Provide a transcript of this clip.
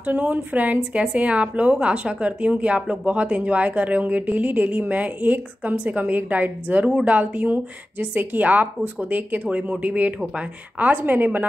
Afternoon friends, कैसे हैं आप लोग? आशा करती हूँ कि आप लोग बहुत एंजॉय कर रहे होंगे। डेली डेली मैं एक कम से कम एक डाइट ज़रूर डालती हूँ जिससे कि आप उसको देख के थोड़े मोटिवेट हो पाएँ। आज मैंने बना